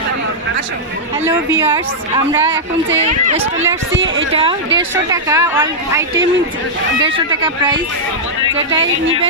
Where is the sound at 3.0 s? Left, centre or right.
Centre.